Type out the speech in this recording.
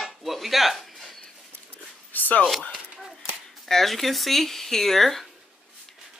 What we got. So, as you can see here,